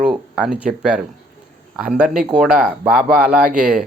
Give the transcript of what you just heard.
అని చెప్పారు. అందరినీ కూడా బాబా అలాగే.